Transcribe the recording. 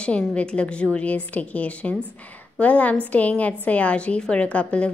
With luxurious staycations. Well, I'm staying at Sayaji for a couple of